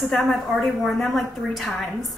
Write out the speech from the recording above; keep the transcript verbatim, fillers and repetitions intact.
With them, I've already worn them like three times.